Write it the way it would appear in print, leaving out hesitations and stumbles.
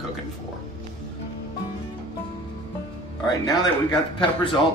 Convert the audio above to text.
Cooking for. All right, now that we've got the peppers all